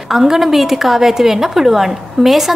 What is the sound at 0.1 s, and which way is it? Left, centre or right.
A woman's voice, centre.